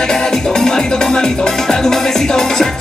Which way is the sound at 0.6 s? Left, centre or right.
Centre.